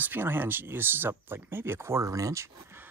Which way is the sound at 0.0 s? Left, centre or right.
Centre.